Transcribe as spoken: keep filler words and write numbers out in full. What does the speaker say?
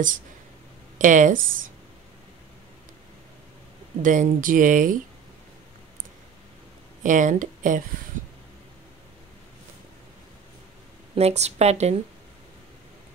S, then J and F. Next pattern.